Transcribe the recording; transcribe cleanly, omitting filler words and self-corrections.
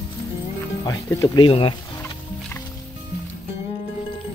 Rồi tiếp tục đi mọi người.